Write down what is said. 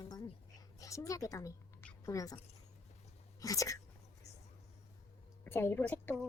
거는 심야괴담에 보면서 해가지고 제가 일부러 색도.